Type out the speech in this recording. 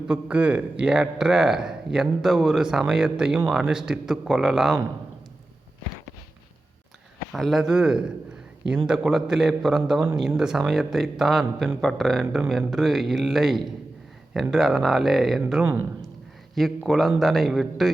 விருப்புக்கு ஏற்ற எந்த ஒரு சமயத்தையும் அனுஷ்டித்து கொள்ளலாம். அல்லது இந்த குலத்திலே பிறந்தவன் இந்த சமயத்தை தான் பின்பற்ற வேண்டும் என்று இல்லை என்று அதனாலே என்றும், இக்குலந்தனை விட்டு.